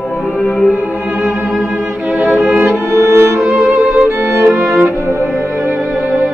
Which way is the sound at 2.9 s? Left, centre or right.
Right.